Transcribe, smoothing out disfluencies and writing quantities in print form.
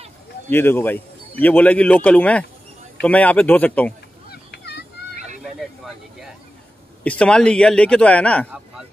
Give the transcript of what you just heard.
ये देखो भाई, ये बोला कि लोकल हूँ मैं, तो मैं यहाँ पे धो सकता हूँ। अभी मैंने इस्तेमाल नहीं किया है। इस्तेमाल नहीं किया, लेके तो आया ना।